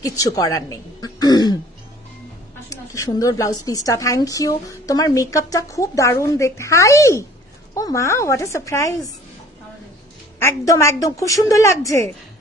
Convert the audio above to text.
কিচ্ছু করার নেই। কি সুন্দর ব্লাউজ পিসটা, thank you. তোমার মেকআপটা খুব দারুণ দেখতে। হাই, ও মা, what a surprise! একদম একদম খুব সুন্দর লাগছে।